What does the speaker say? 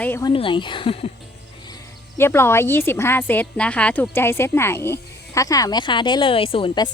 เพราะเหนื่อย เรียบร้อย 25 เซตนะคะ ถูกใจเซตไหน ทักหาแม่ค้าได้เลย